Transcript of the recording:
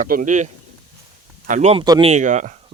ต้นดิ ถ้ารวมต้นนี้ก็